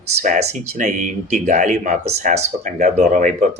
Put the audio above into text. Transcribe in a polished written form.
శ్వాసించిన ఈ ఇంటి గాలి మాకు శాశ్వతంగా దూరం అయిపోతుంది.